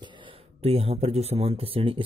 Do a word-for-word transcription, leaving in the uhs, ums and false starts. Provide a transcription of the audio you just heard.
तो यहाँ पर जो समांतर श्रेणी।